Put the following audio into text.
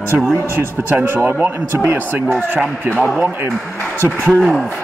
to reach his potential. I want him to be a singles champion. I want him to prove